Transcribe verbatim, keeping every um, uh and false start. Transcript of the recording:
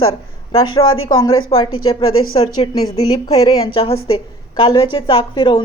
राष्ट्रवादी काँग्रेस पार्टीचे प्रदेश सरचिटणीस दिलीप खैरे यांच्या हस्ते कालव्याचे चाक फिरवून.